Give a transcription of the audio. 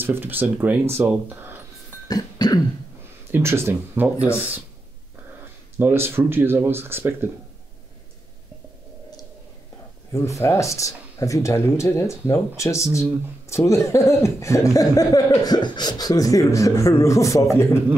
50% grain, so interesting. Not as fruity as I was expected. You're fast. Have you diluted it? No, just through the roof of your.